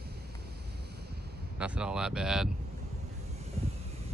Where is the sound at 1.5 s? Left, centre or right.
Centre.